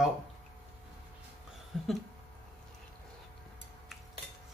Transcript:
Out.